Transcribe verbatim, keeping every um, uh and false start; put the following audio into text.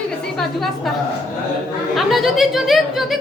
গেছি বাজু রাস্তা। আমরা যদি যদি যদি।